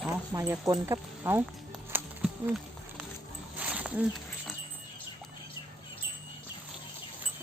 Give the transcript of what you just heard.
เอามายากลครับ เอา